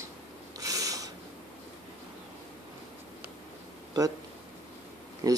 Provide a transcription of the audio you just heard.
But